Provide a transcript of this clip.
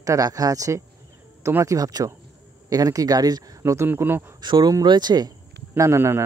একটা রাখা আছে। তোমরা কি ভাবছো এখানে কি গাড়ির নতুন কোনো শোরুম রয়েছে? না না না না।